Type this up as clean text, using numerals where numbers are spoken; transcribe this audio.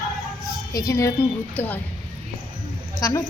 এখানে এরকম ঘুরতে হয়, জানো।